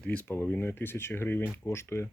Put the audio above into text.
2,5 тисячі гривень коштує.